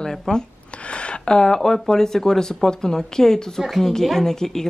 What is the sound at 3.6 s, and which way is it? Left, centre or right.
Speech, centre.